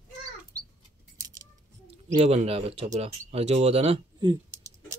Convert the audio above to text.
ये बन रहा है बच्चा पूरा। और जो वो था ना।